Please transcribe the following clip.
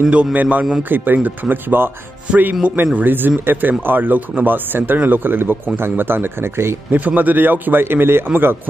Indo Myanmar ngamkhai parengda thamlakhiba free movement regime FMR लौथोकनबा सेंटरना लौखललिबा खोंथांगी मतंगदा खनखरे। मिफम अदुदा याउखिबा MLA अमगा।